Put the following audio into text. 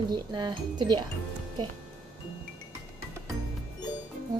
Nah, itu dia. Oke.